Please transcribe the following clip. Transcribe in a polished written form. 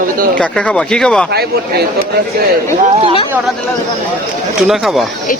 কাঁকড়া খাবা? কি খাবা? টুনা খাবা?